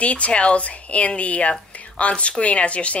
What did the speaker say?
Details in the on screen as you're seeing.